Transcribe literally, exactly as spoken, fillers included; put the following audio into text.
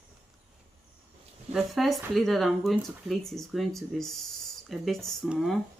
The first plate that I'm going to plate is going to be a bit small.